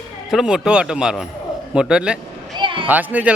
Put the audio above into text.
થોડો મોટો આટો મારવાનો. મોટો એટલે ફાસ્ટ નહીં.